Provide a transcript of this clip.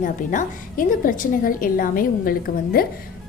அப்படின்னா இந்த பிரச்சனைகள் எல்லாமே உங்களுக்கு வந்து